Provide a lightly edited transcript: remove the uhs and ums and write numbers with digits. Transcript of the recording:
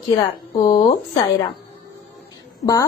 Om Sairam.